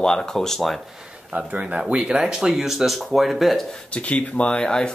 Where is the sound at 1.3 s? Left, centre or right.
Right; by 3.6 s centre.